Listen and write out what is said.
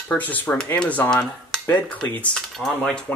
Purchased from Amazon bed cleats on my